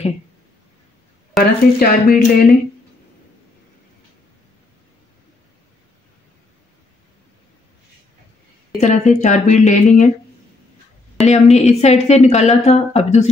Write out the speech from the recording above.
दोबारा से 4 बीड ले लें। इस तरह से 4 बीड ले ली हैं। पहले हमने इस साइड से निकाला था, अब दूसरी।